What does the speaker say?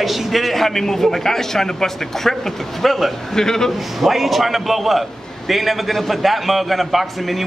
She did it, had me moving like I was trying to bust the crip with the Thriller. Why you trying to blow up? They ain't never gonna put that mug on a box of mini.